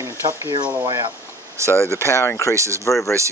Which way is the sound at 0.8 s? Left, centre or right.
Right.